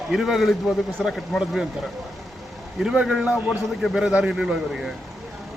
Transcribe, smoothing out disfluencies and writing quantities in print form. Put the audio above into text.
ಇರುವೆಗಳಿದ್ವು, ಅದಕ್ಕೋಸ್ಕರ ಕಟ್ ಮಾಡಿದ್ವಿ ಅಂತಾರೆ. ಇರುವೆಗಳನ್ನ ಓಡಿಸೋದಕ್ಕೆ ಬೇರೆ ದಾರಿ ಇರಲಿಲ್ಲ ಇವರಿಗೆ.